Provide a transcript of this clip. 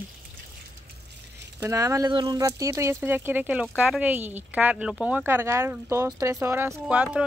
Pues nada más le dura un ratito y después ya quiere que lo cargue y lo pongo a cargar 2, 3 horas, 4.